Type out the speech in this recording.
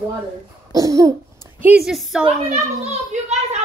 Water. He's just so Comment down below if you guys.